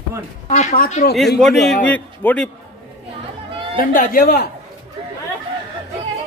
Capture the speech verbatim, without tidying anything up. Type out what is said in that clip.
આ પાત્રો Is body weak, body. દંડા જેવા.